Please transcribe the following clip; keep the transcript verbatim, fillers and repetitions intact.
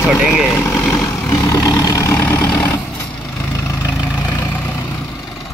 छोड़ेंगे।